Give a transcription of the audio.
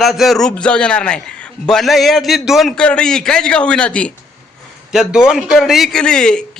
रूप जाऊ देणार नाही. भलं यातली दोन करडं इकायच का होईना, ती त्या दोन करडं इकली.